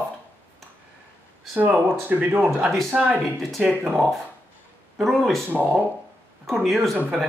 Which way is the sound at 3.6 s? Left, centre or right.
Right.